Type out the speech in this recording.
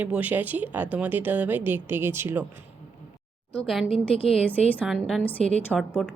বসে আছি, আর তোমাদের দাদাভাই দেখতে গেছিলো। তো ক্যান্টিন থেকে এসেই স্নান টান সেরে ছটপট।